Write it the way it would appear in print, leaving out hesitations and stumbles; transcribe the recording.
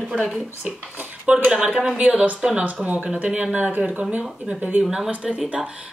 Por aquí, sí. Porque la marca me envió dos tonos como que no tenían nada que ver conmigo y me pedí una muestrecita.